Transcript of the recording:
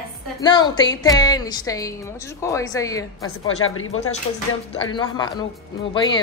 Não, tem tênis, tem um monte de coisa aí. Mas você pode abrir e botar as coisas dentro ali no armário, no banheiro.